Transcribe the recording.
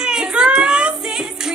Hey, girl.